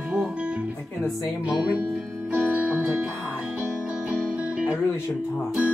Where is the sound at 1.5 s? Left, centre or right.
Centre.